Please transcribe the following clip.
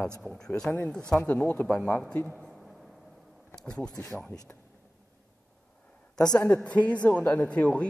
Anhaltspunkt für. Das ist eine interessante Note bei Martin. Das wusste ich noch nicht. Das ist eine These und eine Theorie.